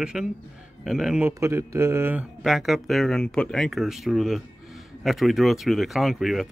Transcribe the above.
And then we'll put it back up there and put anchors through the, after we drill through the concrete.